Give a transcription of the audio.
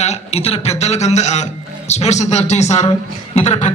ఇతర పెద్దల sports authority sir, ఇతర.